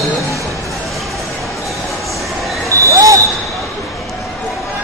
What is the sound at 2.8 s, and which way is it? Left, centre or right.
Basketball bounce, right.